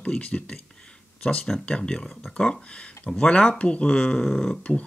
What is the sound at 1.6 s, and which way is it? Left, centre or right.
Speech, centre.